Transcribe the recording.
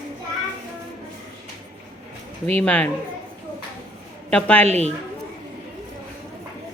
વિમાન, ટપાલી.